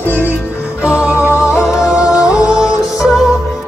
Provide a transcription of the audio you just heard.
Όσο.